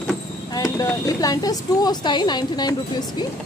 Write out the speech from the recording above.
And ఈ planters 2 వస్తాయి 99 రూపీస్కి.